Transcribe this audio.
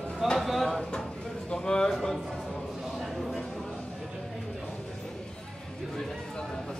Skal vi.